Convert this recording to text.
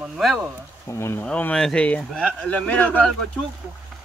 Nuevo, ¿va? Como nuevo, me decía. Le mira algo chuco.